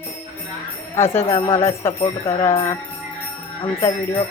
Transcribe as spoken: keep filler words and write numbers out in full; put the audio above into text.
असंच आम्हाला सपोर्ट करा. आमचा व्हिडिओ.